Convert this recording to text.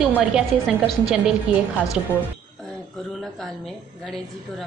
उमरिया से शंकर सिंह चंदेल की एक खास रिपोर्ट। कोरोना काल में गणेश जी को।